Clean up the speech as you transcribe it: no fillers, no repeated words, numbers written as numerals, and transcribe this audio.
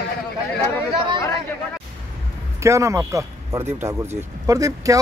क्या नाम आपका? प्रदीप ठाकुर जी। प्रदीप, क्या